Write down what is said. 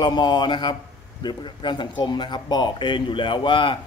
รมนะครับ หรือประกันสังคมนะครับ บอกเองอยู่แล้วว่า